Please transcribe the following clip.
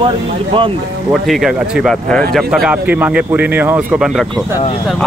बंद। वो ठीक है, अच्छी बात है। जब तक आपकी मांगे पूरी नहीं हो उसको बंद रखो।